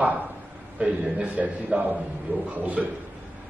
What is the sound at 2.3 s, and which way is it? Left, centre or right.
Speech, left.